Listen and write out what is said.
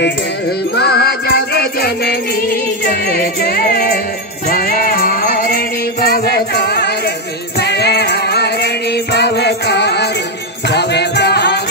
जय महाजग जननी जय जय भयहारिणी भवतारिणी भयहारिणी भवतारिणी भवतारिणी।